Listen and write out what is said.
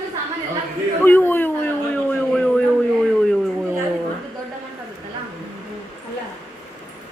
ಅಯ್ಯೋ ಅಯ್ಯೋ ಅಯ್ಯೋ ಅಯ್ಯೋ ಅಯ್ಯೋ ಅಯ್ಯೋ ಅಯ್ಯೋ ಅಯ್ಯೋ ಅಯ್ಯೋ ಅಯ್ಯೋ ಅಯ್ಯೋ. ದೊಡ್ಡ ಅಮೌಂಟ್ ಆಗುತ್ತಲ್ಲ.